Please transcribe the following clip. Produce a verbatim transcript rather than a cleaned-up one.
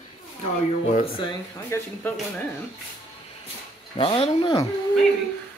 Oh, you're wanting a sink. I guess you can put one in. I don't know. Maybe.